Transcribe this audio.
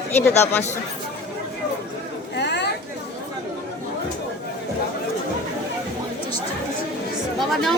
এটা দাও 500। বাবা।